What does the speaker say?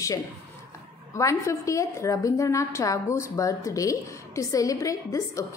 150th Rabindranath Tagore's birthday. To celebrate this occasion,